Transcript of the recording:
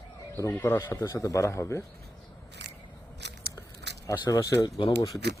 Room করার সাথে সাথে ভাড়া হবে। আশেপাশে ঘনবসতি।